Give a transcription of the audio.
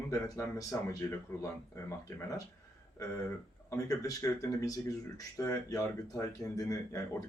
Denetlenmesi amacıyla kurulan mahkemeler. Amerika Birleşik Devletleri'nde 1803'te Yargıtay kendini, yani oradaki